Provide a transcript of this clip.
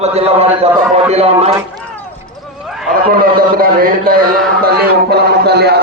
జిల్లా వారి జత పోటీలో ఉన్నాయి. 11వ జతగా రేణుక ఎల్లమ్మ తల్లి, ఉప్పలమ్మ తల్లి.